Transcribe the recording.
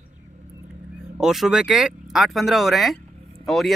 और सुबह के 8:15 हो रहे हैं। और ये।